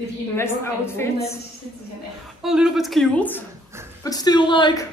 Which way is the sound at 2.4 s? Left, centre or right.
Centre.